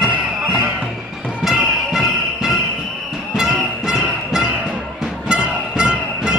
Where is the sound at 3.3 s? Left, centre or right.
Centre.